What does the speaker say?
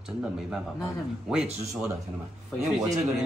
真的没办法帮你。我也直说的，兄弟们，因为我这个人。